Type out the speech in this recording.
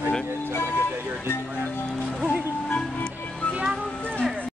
Hey kids, having a good day here at Disneyland? Seattle Center.